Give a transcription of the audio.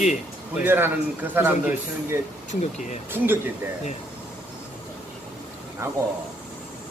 훈련하는 그 사람들 치는 게 충격기. 충격기인데 예. 안 하고.